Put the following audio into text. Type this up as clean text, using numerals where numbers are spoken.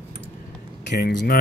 King's Knight.